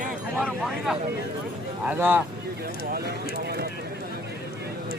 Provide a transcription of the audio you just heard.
ఆగా.